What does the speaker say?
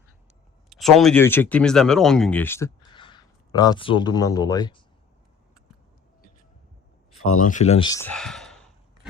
Son videoyu çektiğimizden beri 10 gün geçti. Rahatsız olduğumdan dolayı. Falan filan işte.